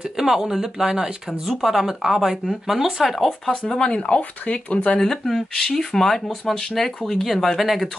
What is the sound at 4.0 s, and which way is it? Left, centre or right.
Speech, left.